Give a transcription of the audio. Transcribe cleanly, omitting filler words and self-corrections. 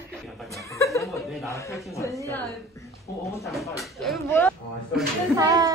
이거 뭐야?